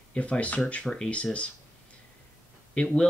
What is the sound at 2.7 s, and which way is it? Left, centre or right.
Speech, left.